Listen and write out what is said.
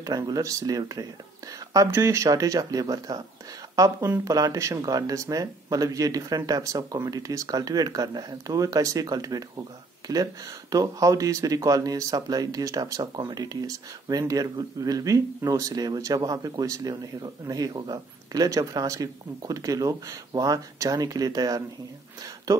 Triangular slave trade. अब जो ये shortage of labour था, अब उन प्लांटेशन गार्डन्स में मतलब ये different types of commodities cultivate करना है, तो वो कैसे कल्टीवेट होगा? क्लियर? तो how these very colonies supply these types of commodities when there will be no slave, जब वहाँ पे कोई स्लेव नहीं होगा। क्लियर? जब फ्रांस के खुद के लोग वहाँ जाने के लिए तैयार नहीं है। तो।